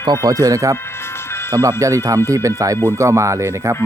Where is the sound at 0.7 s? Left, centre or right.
Left.